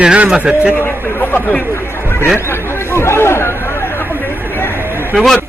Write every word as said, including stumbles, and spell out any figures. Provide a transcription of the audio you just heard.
얘는 얼마 썼지? 똑같아요. 그래? 그리고.